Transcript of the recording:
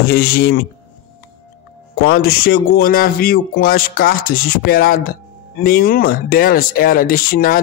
Regime. Quando chegou o navio com as cartas esperadas, nenhuma delas era destinada.